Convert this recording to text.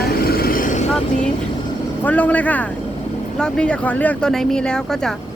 รอบนี้ คนลงเลยค่ะ รอบนี้จะขอเลือกตัวไหนมีแล้วก็จะ